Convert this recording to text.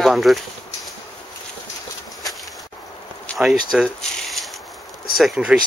100. I used to secondary